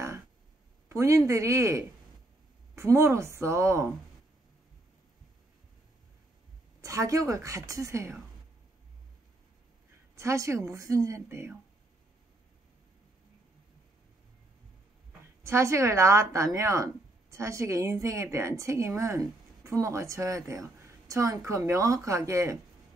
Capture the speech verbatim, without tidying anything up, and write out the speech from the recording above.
본인들이 부모로서 자격을 갖추세요. 자식은 무슨 죄인데요? 자식을 낳았다면 자식의 인생에 대한 책임은 부모가 져야 돼요. 전 그건 명확하게.